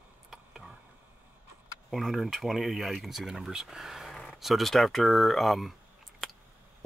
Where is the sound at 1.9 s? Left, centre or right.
Centre.